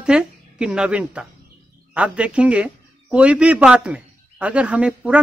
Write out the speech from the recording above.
है कि नवीनता। आप देखेंगे कोई भी बात में अगर हमें पुराना।